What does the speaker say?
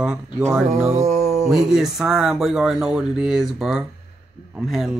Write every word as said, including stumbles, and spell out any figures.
You already know. When he gets signed, bro, you already know what it is, bro. I'm handling.